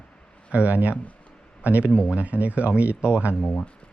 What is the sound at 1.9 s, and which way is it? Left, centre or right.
Speech, centre.